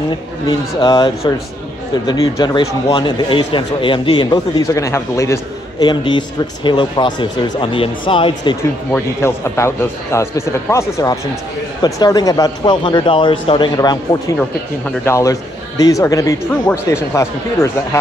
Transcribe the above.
Means sort of the new generation 1, and the A stands for AMD, and both of these are going to have the latest AMD Strix Halo processors on the inside. Stay tuned for more details about those specific processor options. But starting at about $1,200, starting at around $1,400 or $1,500, these are going to be true workstation class computers that